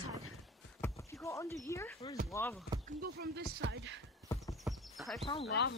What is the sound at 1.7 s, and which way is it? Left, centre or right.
Speech, centre.